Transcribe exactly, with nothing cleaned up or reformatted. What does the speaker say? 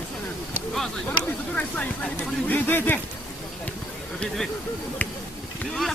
Де, де, де?